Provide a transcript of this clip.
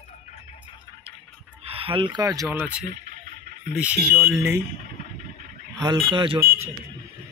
হালকা জল আছে, বেশি জল নেই, হালকা জল আছে।